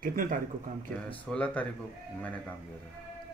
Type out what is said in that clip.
कितने तारीख को काम किया? 16 तारीख को मैंने काम किया था।